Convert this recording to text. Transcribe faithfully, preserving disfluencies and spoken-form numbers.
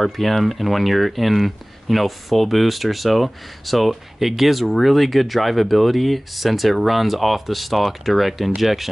R P M and when you're in, you know, full boost or so. So it gives really good drivability since it runs off the stock direct injection.